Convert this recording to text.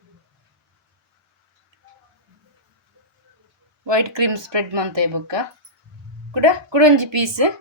White cream spread ಮಂತ ಬೊಕ್ಕ ಕುಡ ಕುಡೊಂಜಿ ಪೀಸ್.